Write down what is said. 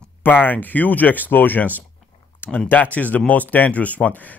Bang, huge explosions. And that is the most dangerous one.